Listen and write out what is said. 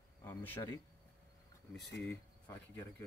Machete. Let me see if I could get a good.